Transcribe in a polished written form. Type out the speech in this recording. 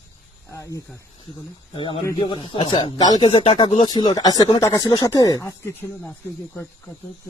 ইয়ে কার্ড, কি বলে? আচ্ছা, কালকে যে টাকাগুলো ছিল, আজকে কোনো টাকা ছিল সাথে? আজকে ছিল না, আজকে যে কত?